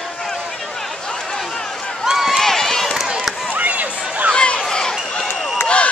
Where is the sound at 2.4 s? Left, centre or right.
Centre.